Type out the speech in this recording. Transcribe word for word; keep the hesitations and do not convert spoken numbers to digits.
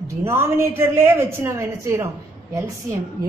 டினாமினேட்டர்லேயே வச்சு நம்ம என்ன செய்கிறோம்? எல்சிஎம்.